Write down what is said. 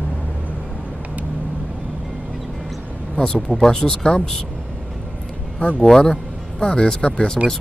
Passou por baixo dos cabos. Agora parece que a peça vai